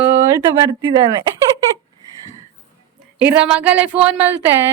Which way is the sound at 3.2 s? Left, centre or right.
Centre.